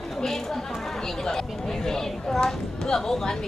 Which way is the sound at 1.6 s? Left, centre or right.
Centre.